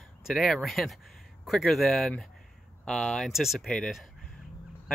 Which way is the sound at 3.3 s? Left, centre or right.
Centre.